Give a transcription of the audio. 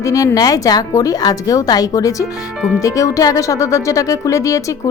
দিনের ন্যায় যা করি আজকেও তাই করেছি। ঘুম থেকে উঠে আগে সদর দরজাটাকে খুলে দিয়েছি।